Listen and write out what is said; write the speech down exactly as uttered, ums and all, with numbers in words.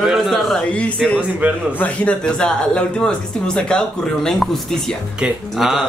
Nuestras raíces. Tiempos invernos. Imagínate, o sea, la última vez que estuvimos acá ocurrió una injusticia. ¿Qué? Ah.